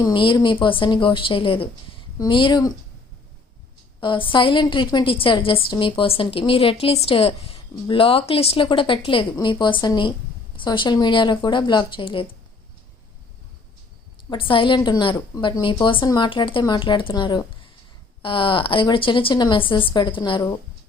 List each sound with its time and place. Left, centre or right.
0.0 s a woman's voice: centre
4.0 s a woman's voice: centre
14.3 s a woman's voice: centre